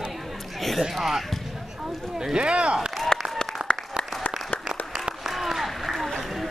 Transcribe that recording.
Hit it. Yeah!